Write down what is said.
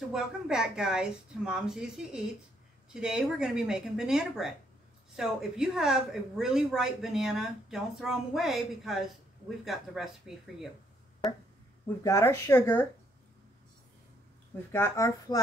So welcome back, guys, to Mom's Easy Eats. Today we're going to be making banana bread. So if you have a really ripe banana, don't throw them away because we've got the recipe for you. We've got our sugar, we've got our flour.